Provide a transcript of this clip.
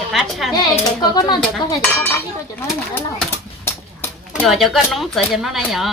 Cá chan. Có nó được có thể có cái gì cho nó này đó là. Rồi cho con nóng sợ cho nó này nhở.